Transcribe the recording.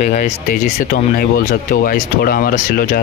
Guys तेज़ी से तो हम नहीं बोल सकते, वॉइस थोड़ा हमारा स्लो जा।